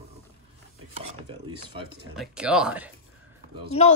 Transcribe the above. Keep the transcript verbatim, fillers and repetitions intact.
Like five at least, five to ten. My God. That was No.